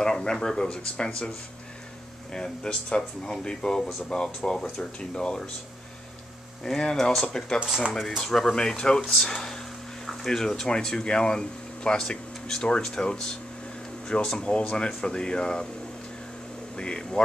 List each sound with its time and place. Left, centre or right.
0.0 s speech: centre
2.3 s speech: centre
6.6 s speech: centre
14.4 s speech: left
16.7 s speech: left